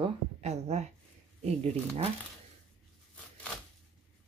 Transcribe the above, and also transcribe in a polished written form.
Edhe i grina.